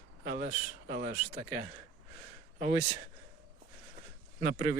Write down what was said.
Але ж таке. А ось на.